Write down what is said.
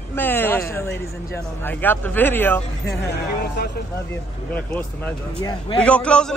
Man. Sasha, ladies and gentlemen. I got the video. Love you. We're gonna close tonight, though. Yeah. We gonna close.